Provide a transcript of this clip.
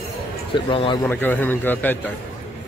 Is it wrong I want to go home and go to bed though?